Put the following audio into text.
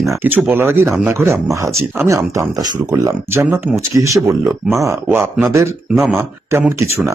না। কিছু বলার আগে রান্নাঘরে আম্মা হাজির। আমি আমতা আমতা শুরু করলাম। জান্নাত মুচকি হেসে বলল, মা, ও আপনাদের? না মা, তেমন কিছু না।